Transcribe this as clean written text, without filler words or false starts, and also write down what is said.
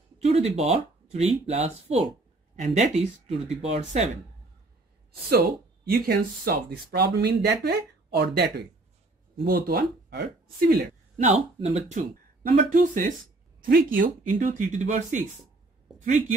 2 to the power 3 plus 4, and that is 2 to the power 7. So you can solve this problem in that way or that way. Both one are similar. Now number 2. Number 2 says 3 cube into 3 to the power 6. 3 cube.